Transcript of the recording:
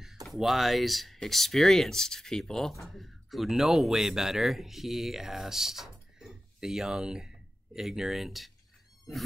Wise, experienced people who know way better, he asked the young, ignorant,